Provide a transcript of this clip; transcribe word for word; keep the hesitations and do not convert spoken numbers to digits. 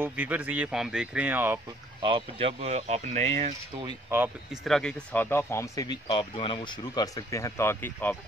तो व्यूअर्स, ये फार्म देख रहे हैं आप। आप जब आप नए हैं तो आप इस तरह के एक सादा फार्म से भी आप जो है ना वो शुरू कर सकते हैं, ताकि आपको।